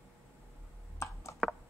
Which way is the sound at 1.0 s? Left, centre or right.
Left.